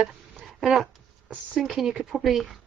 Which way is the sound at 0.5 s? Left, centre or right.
Centre.